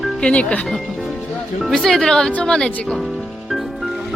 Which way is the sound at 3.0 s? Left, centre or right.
Centre.